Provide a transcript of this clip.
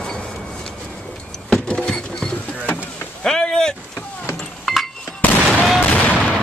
Hang it!